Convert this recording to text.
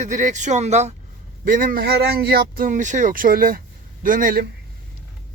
Direksiyonda. Benim herhangi yaptığım bir şey yok. Şöyle dönelim.